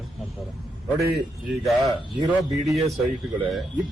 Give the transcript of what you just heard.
ಮಾಡ್ತಾರೆ. ನೋಡಿ, ಈಗ ಇರೋ ಬಿಡಿಎ ಸೈಟ್ಗಳೇ.